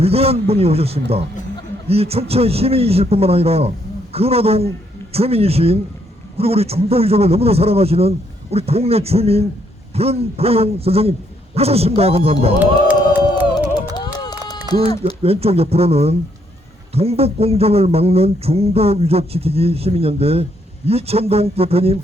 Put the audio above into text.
위대한 분이 오셨습니다. 이 춘천 시민이실 뿐만 아니라 근화동 주민이신, 그리고 우리 중도 유적을 너무도 사랑하시는 우리 동네 주민 변보용 선생님 오셨습니다. 감사합니다. 그 왼쪽 옆으로는 동북공정을 막는 중도 유적 지키기 시민연대 이천동 대표님.